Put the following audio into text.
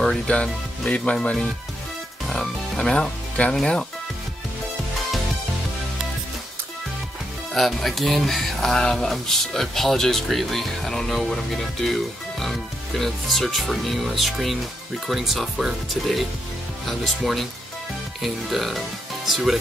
Already done, made my money. I'm out, down and out. Again, I apologize greatly. I don't know what I'm gonna do. I'm gonna search for new screen recording software today, this morning, and see what I